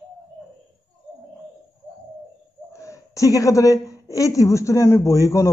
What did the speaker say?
ঠিক একেদৰে এই ত্ৰিভুজটোৰে আমি বহিকোণ।